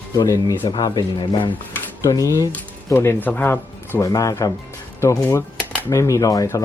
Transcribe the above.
ตัวเลนส์มีสภาพเป็นยังไงบ้าง ตัวนี้ตัวเลนส์สภาพสวยมากครับ ตัว hood ไม่มีรอยถล